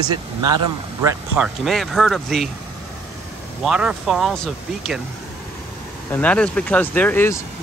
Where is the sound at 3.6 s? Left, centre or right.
Centre.